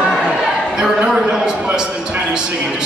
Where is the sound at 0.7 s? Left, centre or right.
Centre.